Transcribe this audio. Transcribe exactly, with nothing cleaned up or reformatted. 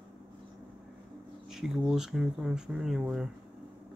Chica Wolves can be coming from anywhere.